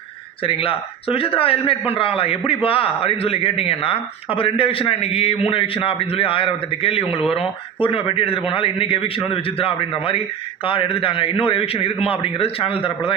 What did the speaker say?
சரிங்களா? So Vichitra eliminate பண்ணுறாங்களா எப்படிப்பா அப்படின்னு சொல்லி கேட்டிங்கன்னா, அப்போ ரெண்டு எவிக்ஷனா இன்னைக்கு, மூணு எவிக்ஷனா அப்படின்னு சொல்லி 1008 கேள்வி உங்களுக்கு வரும். பூர்ணிமா பெட்டி எடுத்துகிட்டு போனாலும் இன்றைக்கி எவிக்ஷன் வந்து விசித்ரா அப்படின்ற மாதிரி கார்டு எடுத்துட்டாங்க. இன்னொரு எவிக்ஷன் இருக்குமா அப்படிங்கிறது சேனல் தரப்பில் தான்.